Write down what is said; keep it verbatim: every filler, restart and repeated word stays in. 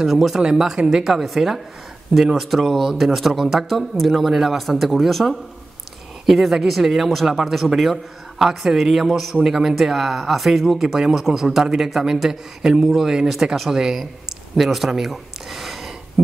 Se nos muestra la imagen de cabecera de nuestro, de nuestro contacto de una manera bastante curiosa, y desde aquí, si le diéramos a la parte superior, accederíamos únicamente a, a Facebook y podríamos consultar directamente el muro de, en este caso, de, de nuestro amigo.